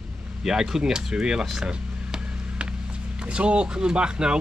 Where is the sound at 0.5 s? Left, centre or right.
Centre.